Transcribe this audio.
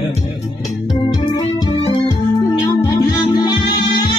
น้องก็ทำได้